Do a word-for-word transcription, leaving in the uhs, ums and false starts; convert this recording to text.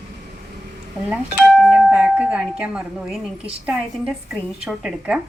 എല്ലാ ഷർട്ടിന്റെയും ബാക്ക് കാണിക്കാൻ മറന്നുപോയി. നിങ്ങൾക്ക് ഇഷ്ടമായതിന്റെ സ്ക്രീൻഷോട്ട് എടുക്കുക.